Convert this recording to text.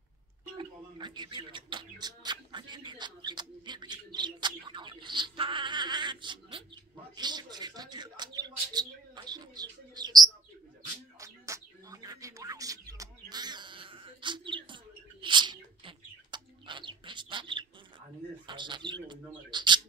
Falan bir şey yaptım. Sen de affetmeyeceksin. Bizim halasını. Bak şunu söyle. Sen de annem bana elleriyle lokum yedirse yine de seni affetmeyeceğim. Bir annem elleriyle lokum yedirse bana gene de affetmem. Sen kesin defa lokum yedin ya. Anne Saadettin'le oynama de.